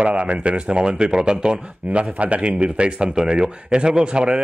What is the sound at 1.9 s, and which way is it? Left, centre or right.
Speech, right.